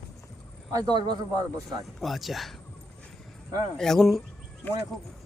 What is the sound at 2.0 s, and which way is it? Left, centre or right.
Speech, centre.